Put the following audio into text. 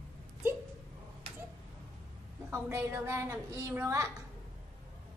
Chít, chít. Nó không đi luôn đó, nằm im luôn á.